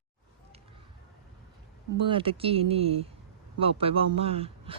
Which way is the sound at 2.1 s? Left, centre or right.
Centre.